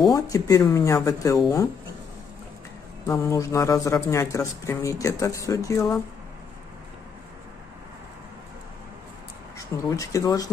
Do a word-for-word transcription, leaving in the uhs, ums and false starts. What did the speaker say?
Теперь у меня вэ тэ о. Нам нужно разровнять, распрямить это все дело. Шнурочки должны.